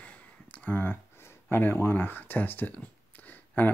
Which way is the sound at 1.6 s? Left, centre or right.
Left.